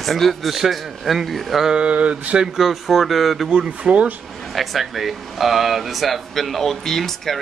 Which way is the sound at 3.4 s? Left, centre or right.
Right.